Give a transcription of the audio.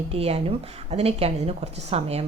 ചെയ്യാനും അതിനൊക്കെയാണ് ഇതിന് കുറച്ച് സമയം.